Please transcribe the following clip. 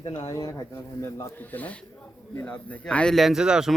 আমি লেন্সে যাওয়ার সময়।